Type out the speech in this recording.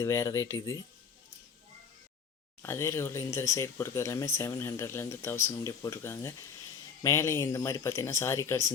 வேறு ரேட் இது. அதே ரோவில் இந்த சைடு போட்டிருக்கிறது எல்லாமே 700லேருந்து 1000 முடிய போட்டிருக்காங்க. மேலே இந்த மாதிரி பார்த்தீங்கன்னா சாரி கலெக்ஷன்.